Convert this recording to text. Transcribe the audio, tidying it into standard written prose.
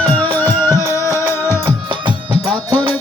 পাথর।